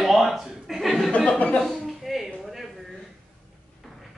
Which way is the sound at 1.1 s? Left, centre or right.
Left.